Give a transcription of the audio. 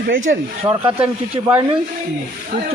পেয়েছেন? সরকার থেকে কিছু পাইনি।